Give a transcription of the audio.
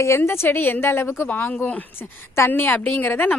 எந்த செடி எந்த அளவுக்கு வாங்கும் தண்ணி அப்படிங்கிறத நம்ம